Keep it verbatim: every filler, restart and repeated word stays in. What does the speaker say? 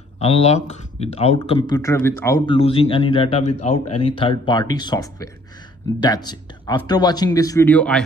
Unlock without computer, without losing any data, without any third-party software. That's it. After watching this video, I